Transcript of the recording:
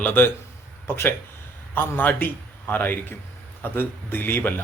ഉള്ളത്. പക്ഷേ ആ നടി ആരായിരിക്കും? അത് ദിലീപല്ല.